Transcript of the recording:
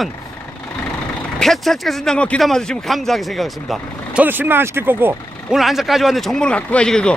폐차 찍겠습니다. 기담아 주시면 감사하게 생각했습니다. 저도 실망 안 시킬 거고 오늘 안산까지 왔는데 정보를 갖고 가야지 그래도.